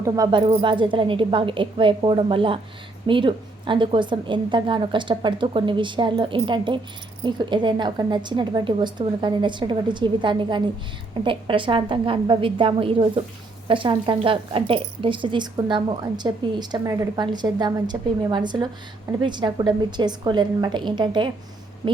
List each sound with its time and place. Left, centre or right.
0.0 s speech: centre